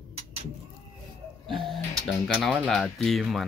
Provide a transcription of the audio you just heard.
Đừng có nói là chim mà.